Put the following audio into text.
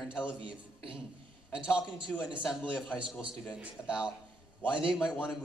In Tel Aviv and talking to an assembly of high school students about why they might want to move.